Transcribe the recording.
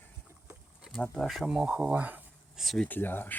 Наташа Мохова, Світляш.